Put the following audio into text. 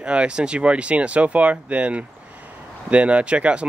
Since you've already seen it so far, then check out some.